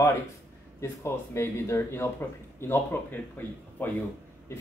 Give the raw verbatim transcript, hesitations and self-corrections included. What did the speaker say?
This course may be the inappropriate, inappropriate for you. For you. If